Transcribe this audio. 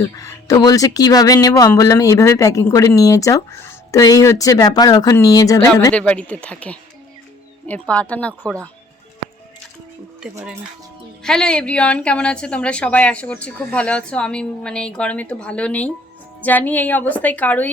তো বলছে কিভাবে নেবো, আমি বললাম এইভাবে প্যাকিং করে নিয়ে যাও। তো এই হচ্ছে ব্যাপার, এখন নিয়ে যাবে। আমাদের বাড়িতে থাকে, এর পাটা না খোড়া, উঠতে পারে না। হ্যালো এভরিওয়ান, কেমন আছো তোমরা সবাই? আশা করছি খুব ভালো আছো। আমি মানে এই গরমে তো ভালো নেই, জানি এই অবস্থায় কারোই।